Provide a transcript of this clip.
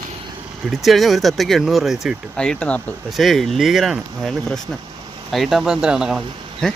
പിടിച്ചു കഴിഞ്ഞാൽ ഒരു തത്തയ്ക്ക് 800 രൂപ വെച്ച് കിട്ടും. 5 40. പക്ഷേ ഇല്ലീഗലാണ്, അതാണ് പ്രശ്നം. 5 50 എത്രയാണ് കണക്ക്?